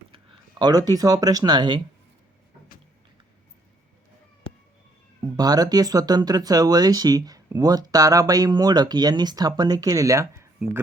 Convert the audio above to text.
38वा प्रश्न आहे, भारतीय स्वतंत्र चळवळीशी व ताराबाई मोडक यांनी स्थापन केलेल्या.